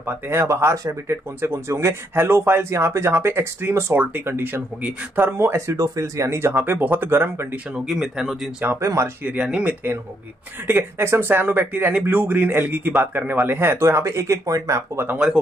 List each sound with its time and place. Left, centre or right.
0.0 s speech: right
5.4 s speech: right
7.9 s speech: centre
8.8 s speech: right
9.2 s speech: centre
10.7 s speech: right
15.1 s speech: centre